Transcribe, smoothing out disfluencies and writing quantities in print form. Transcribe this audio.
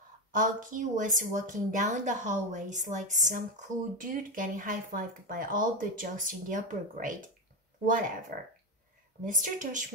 Augie was walking down the hallways like some cool dude getting high-fived by all the jocks in the upper grade. Whatever. Mr.